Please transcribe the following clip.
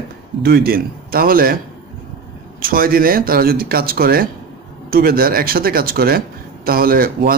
2 দিন। তাহলে 6 দিনে তারা যদি কাজ করে টুগেদার, একসাথে কাজ করে, তাহলে ওয়ান।